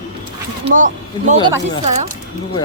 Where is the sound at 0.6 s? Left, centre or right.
Right.